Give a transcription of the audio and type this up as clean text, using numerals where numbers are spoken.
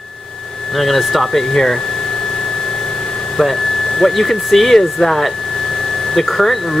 I'm going to stop it here. But what you can see is that the current